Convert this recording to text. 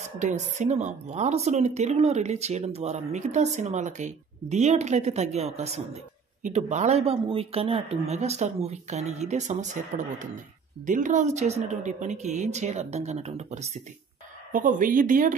Cinema వారసుడిని తెలుగులో release చేయడం ద్వారా మిగతా సినిమాలకి థియేటర్లు అయితే తగ్గే అవకాశం ఉంది. ఇటు బాలయ్య బాబు మూవీకి కానీ అటు మెగాస్టార్ మూవీకి కానీ ఇదే సమస్య ఏర్పడబోతుంది. దిల్ రాజు చేసినటువంటి పనికి ఏం చేయాలో అర్థం కానటువంటి పరిస్థితి. ఒక 1000 థియేటర్లు.